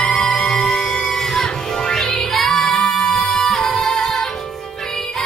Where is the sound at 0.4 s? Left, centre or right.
Centre.